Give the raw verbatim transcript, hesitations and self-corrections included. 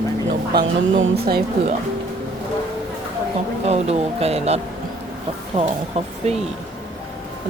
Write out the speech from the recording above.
ขนมปังนุ่มๆไส้เผือก ฮอกไกโดไก่รัด ฟักทองคอฟฟี่